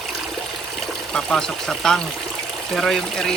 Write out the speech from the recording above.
Papasok sa tank. Pero yung area